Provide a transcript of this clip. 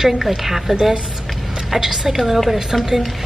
Drink like half of this. I just like a little bit of something.